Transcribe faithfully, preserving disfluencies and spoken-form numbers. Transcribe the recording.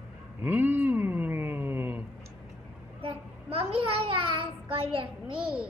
Mmm. The mommy has got me.